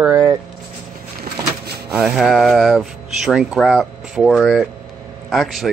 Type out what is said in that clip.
It. I have shrink wrap for it. Actually,